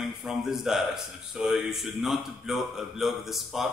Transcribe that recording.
From this direction, so you should not block this part.